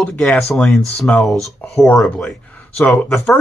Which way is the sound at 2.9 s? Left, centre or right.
Centre.